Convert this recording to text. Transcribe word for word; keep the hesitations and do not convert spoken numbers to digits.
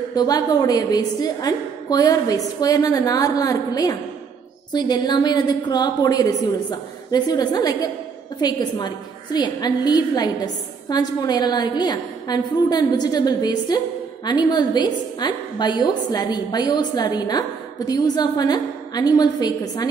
டொபாக்கோவுடைய waste and coir waste. கொயர்னா அந்த நார்லாம் இருக்கு இல்லையா? ஸோ இது எல்லாமே என்னது? கிராப்போடைய ரெசியூடஸ் தான். ரெசியூடஸ்னா லைக் ஃபேக்கஸ் மாதிரி, சரியா? அண்ட் லீஃப் லைட்டஸ், காஞ்சி போன இலலாம் இருக்கு இல்லையா? And fruit and vegetable waste, animal waste and bio slurry. Bio ஸ்லரினா with use of an animal faeces.